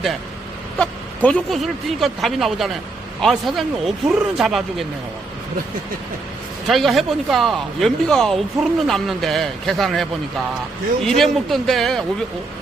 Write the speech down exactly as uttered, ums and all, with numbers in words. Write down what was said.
딱 고속코스를 뛰니까 답이 나오잖아요. 아, 사장님 오 퍼센트는 잡아주겠네요. 자기가 해보니까 연비가 오 퍼센트는 남는데 계산을 해보니까 대형차는- 이백 먹던데 오백,